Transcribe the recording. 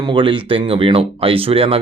മുകളിൽ തെങ്ങ് വീണു. ഐശ്വര്യ.